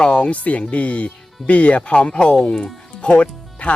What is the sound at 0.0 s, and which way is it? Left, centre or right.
Speech, left.